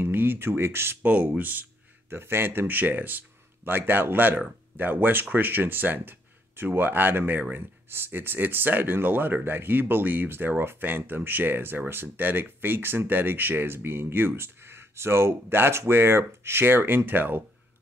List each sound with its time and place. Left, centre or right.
0.0 s speech: right
1.0 s speech: right